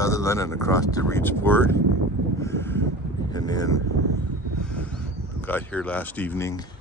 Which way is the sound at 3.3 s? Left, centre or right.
Centre.